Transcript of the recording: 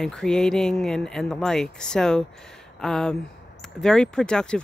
creating and the like. So very productive.